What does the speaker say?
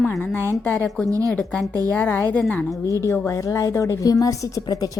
നയൻതാര കുഞ്ഞിനെ എടുക്കാൻ തയ്യാറായതെന്നാണ് വീഡിയോ വൈറലായതോടെ വിമർശിച്ച്.